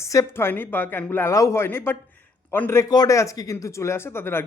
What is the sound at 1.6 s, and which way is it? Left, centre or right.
Speech, left.